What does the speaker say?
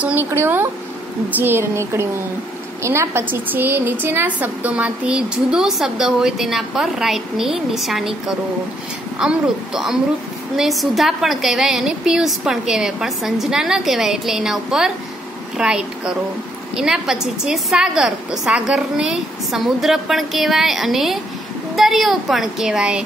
શું નીકળ્યું? ઝેર નીકળ્યું. એના પછી છે, નીચેના શબ્દોમાંથી જુદો શબ્દ હોય તેના પર રાઈટની નિશાની કરો. અમૃત, તો અમૃતને સુધા પણ કહેવાય અને પિયુષ પણ કહેવાય, પણ સંજના ન કહેવાય, એટલે એના ઉપર રાઈટ કરો. એના પછી છે સાગર, તો સાગરને સમુદ્ર પણ કહેવાય અને દરિયો પણ કહેવાય.